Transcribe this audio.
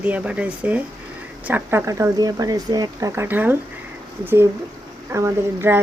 দিয়ে পাঠাইছে, 4টা কাঁঠাল দিয়ে পাঠাইছে, একটা কাঁঠাল যে আমাদের।